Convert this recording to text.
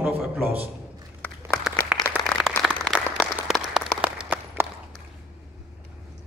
Of applause.